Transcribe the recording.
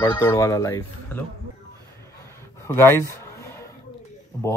तोड़ वाला life. Hello guys.